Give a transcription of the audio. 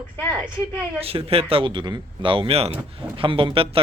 복사 실패하였습니다. 실패했다고 나오면 한번 뺐다.